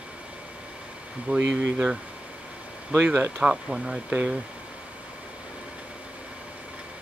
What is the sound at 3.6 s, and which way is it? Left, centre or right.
Speech, centre.